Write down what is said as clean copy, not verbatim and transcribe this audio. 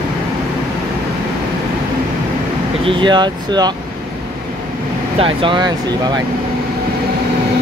继续吃哦，在中央岸拜拜。